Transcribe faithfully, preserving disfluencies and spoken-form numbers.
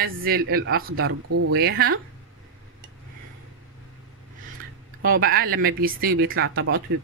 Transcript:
نزل الأخضر جواها. هو بقى لما بيستوي بيطلع طبقات.